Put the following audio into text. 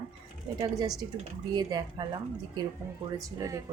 এটা জাস্ট একটু ঘুরিয়ে দেখালাম যে কীরকম করেছিল।